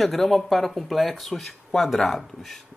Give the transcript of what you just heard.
Diagrama para complexos quadrados.